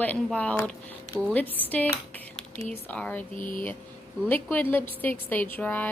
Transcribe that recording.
Wet n Wild lipstick. These are the liquid lipsticks. They dry.